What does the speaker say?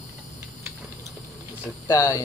זה.